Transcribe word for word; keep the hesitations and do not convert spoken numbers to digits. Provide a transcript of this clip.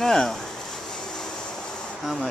No. I'm